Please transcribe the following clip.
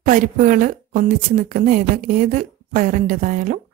പരിപ്പുകൾ ഒന്നിച്ച് നിൽക്കുന്ന ഏത് പയറിന്റെതായാലും.